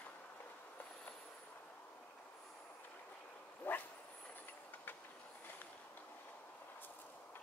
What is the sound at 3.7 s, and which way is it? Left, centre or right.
Dog, left.